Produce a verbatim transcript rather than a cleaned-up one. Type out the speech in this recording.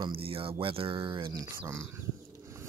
From the uh, weather and from.